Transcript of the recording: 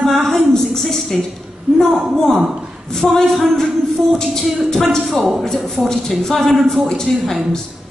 Our homes existed. Not one. 542, 24, is it 42? 542 homes.